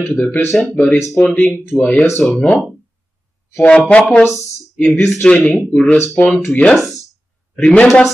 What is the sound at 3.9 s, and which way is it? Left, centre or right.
Speech, centre.